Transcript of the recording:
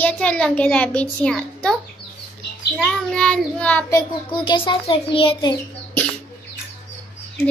थे अल्लाह के रैबिट्स यहाँ तो ना हमने वहाँ पे कुकू के साथ रख लिए थे।